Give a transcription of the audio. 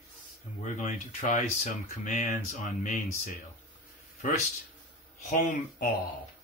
And we're going to try some commands on Mainsail. First, home all.